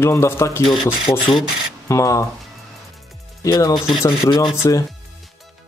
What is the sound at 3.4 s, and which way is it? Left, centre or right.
Speech, left.